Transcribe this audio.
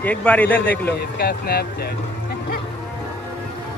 एक बार इधर देख लो. इसका स्नैपचैट.